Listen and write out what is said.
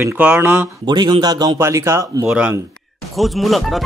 कर्ण, बुढीगंगा गाउँपालिका, मोरङ। खोजमूलक र।